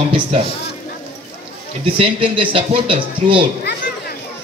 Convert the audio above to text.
పంపిస్తారు. At the same time they support us throughout.